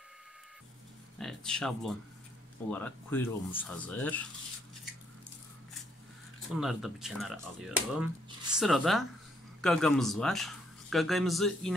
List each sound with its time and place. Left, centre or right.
1.1 s a sound: centre
2.7 s speech: centre
6.5 s speech: centre